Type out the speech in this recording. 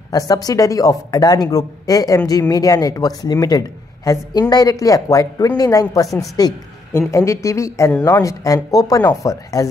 A subsidiary of Adani Group, AMG Media Networks Limited, has indirectly acquired 29% stake in NDTV and launched an open offer as